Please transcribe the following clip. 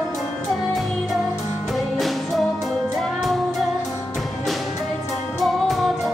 不会的，为做不到的，为爱在活。